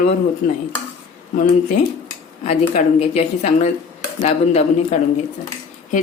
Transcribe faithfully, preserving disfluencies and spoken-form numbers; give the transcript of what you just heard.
होत नाही, म्हणून ते आधी काढून घ्यायचे. असे चांगलं दाबून दाबून हे काढून घ्यायचं. हे.